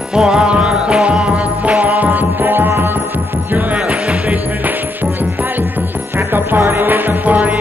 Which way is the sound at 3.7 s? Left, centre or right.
Right.